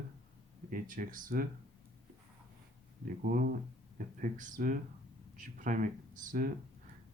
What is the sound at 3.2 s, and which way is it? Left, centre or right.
Speech, right.